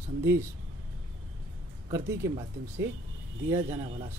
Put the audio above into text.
संदेश कृति के माध्यम से दिया जाने वाला।